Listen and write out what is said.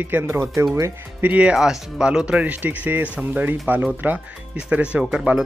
के अंदर होते हुए फिर ये बालोतरा डिस्ट्रिक्ट से समदड़ी बालोतरा इस तरह से होकर